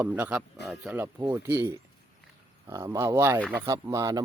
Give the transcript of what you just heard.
นะครับสำหรับผู้ที่มาไหว้นะครับมาน